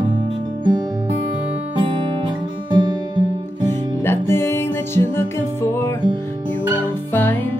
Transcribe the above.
Nothing that you're looking for, you won't find.